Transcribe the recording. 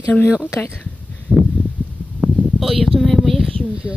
Ik heb hem heel... Kijk. Oh, je hebt hem helemaal ingezoomd, joh.